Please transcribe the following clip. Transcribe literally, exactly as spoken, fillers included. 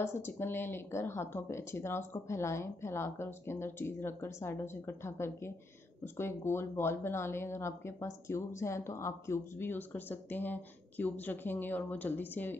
थोड़ा सा चिकन लें, लेकर हाथों पे अच्छी तरह उसको फैलाएं। फैलाकर उसके अंदर चीज़ रखकर साइडों से इकट्ठा करके उसको एक गोल बॉल बना लें। अगर आपके पास क्यूब्स हैं तो आप क्यूब्स भी यूज़ कर सकते हैं। क्यूब्स रखेंगे और वो जल्दी से।